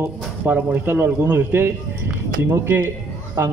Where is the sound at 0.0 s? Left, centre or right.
Right.